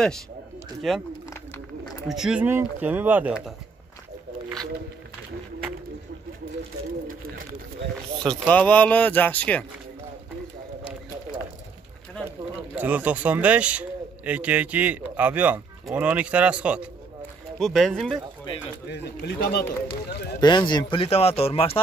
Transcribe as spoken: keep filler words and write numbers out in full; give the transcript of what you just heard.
Besh ekan. Uch yuz ming kemi bor deyapti. Sirtqi ahvoli yaxshi ekan. Yili to'qson besh, ikki ikki объем, o'n o'n ikkita расход. Bu benzinmi? Benzin, plita motor. Benzin, plita motor. Mashina.